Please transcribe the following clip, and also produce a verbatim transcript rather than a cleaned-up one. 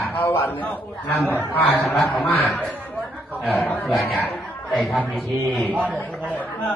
นำผ้าสำรับเขามา เออเพื่อจะได้ทำพิธี